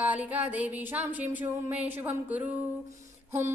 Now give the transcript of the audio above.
कालिका देवी शां शीं शूं मे शुभं कुरु। हुं।